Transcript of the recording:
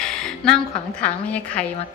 นั่งขวางทางไม่ให้ใครมา